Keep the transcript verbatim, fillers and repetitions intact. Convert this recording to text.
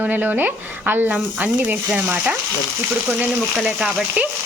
నూనెలోనే అల్లం అన్నీ వేస్తుంది అనమాట. ఇప్పుడు కొన్ని ముక్కలే కాబట్టి.